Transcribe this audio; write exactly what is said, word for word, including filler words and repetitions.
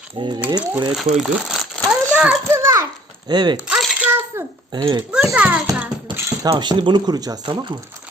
Evet, buraya koyduk. Öyle atı var. Evet. Az kalsın. Evet. Burada kalsın. Tamam, şimdi bunu kuracağız, tamam mı?